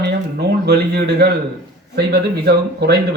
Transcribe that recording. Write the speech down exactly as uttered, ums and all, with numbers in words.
நூல் வெளியீடுகள் செய்வது மிகவும் குறைந்து.